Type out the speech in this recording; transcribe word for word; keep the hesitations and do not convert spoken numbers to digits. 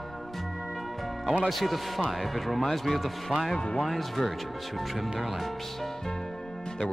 And when I see the five, it reminds me of the five wise virgins who trimmed their lamps. There were